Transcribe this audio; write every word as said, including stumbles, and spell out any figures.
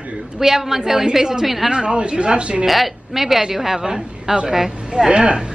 We have them on Sailing Space Between. I don't. Because I've seen him. Uh, maybe I do have them. Okay. So, yeah.